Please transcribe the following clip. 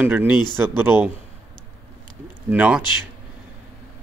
Underneath that little notch.